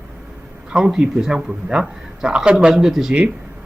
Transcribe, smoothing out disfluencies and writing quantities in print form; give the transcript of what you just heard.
Count if의 사용법입니다. 자, 아까도 말씀드렸듯이.